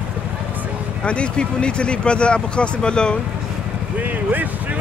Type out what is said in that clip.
And these people need to leave Brother Abu Qasim alone. We wish you.